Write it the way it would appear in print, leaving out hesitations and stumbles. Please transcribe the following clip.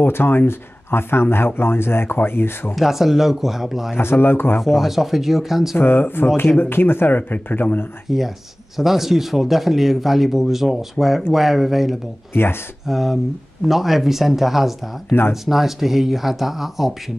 Times I found the helplines there quite useful. That's a local helpline. That's a local helpline. For oesophageal cancer? For chemotherapy predominantly. Yes. So that's useful, definitely a valuable resource where available. Yes. Not every centre has that. No. It's nice to hear you had that option.